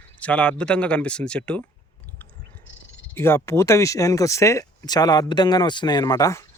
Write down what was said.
చాలా అద్భుతంగా కనిపిస్తుంది చెట్టు. ఇక పూత విషయానికి వస్తే చాలా అద్భుతంగానే వస్తున్నాయి అన్నమాట.